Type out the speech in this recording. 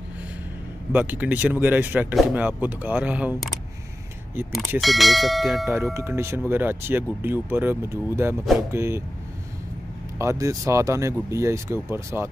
बाकी कंडीशन वगैरह इस ट्रैक्टर की मैं आपको दिखा रहा हूँ। ये पीछे से देख सकते हैं, टायरों की कंडीशन वगैरह अच्छी है, गुड्डी ऊपर मौजूद है, मतलब कि आधे 7 आने गुड्डी है इसके ऊपर, 7।